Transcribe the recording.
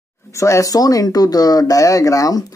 So as shown into the diagram,